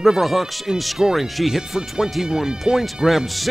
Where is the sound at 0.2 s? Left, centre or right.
Centre.